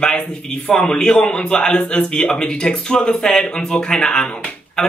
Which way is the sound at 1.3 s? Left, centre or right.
Left.